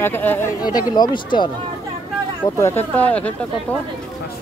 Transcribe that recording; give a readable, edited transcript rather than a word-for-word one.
এটা কি লবস্টার? কত এক একটা কত?